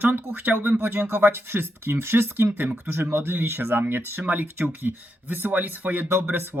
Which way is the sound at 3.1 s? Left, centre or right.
Right.